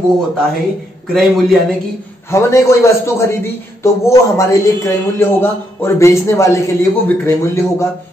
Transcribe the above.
वो होता है क्रय मूल्य, यानी कि हमने कोई वस्तु खरीदी तो वो हमारे लिए क्रय मूल्य होगा और बेचने वाले के लिए वो विक्रय मूल्य होगा।